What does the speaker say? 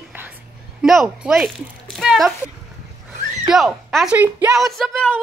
No, wait. Stop. Yo, actually, yeah, let's jump in.